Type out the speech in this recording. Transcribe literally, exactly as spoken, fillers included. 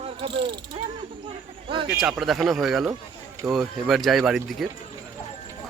চাপড়া দেখানো হয়ে গেল, তো এবার যাই বাড়ির দিকে।